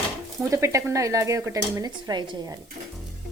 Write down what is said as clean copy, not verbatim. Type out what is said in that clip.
మూత పెట్టకుండా ఇలాగే ఒక 10 మినిట్స్ ఫ్రై చేయాలి.